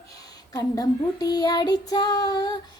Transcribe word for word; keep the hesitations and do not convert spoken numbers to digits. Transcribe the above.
കണ്ടം പൂട്ടി അടിച്ചാ.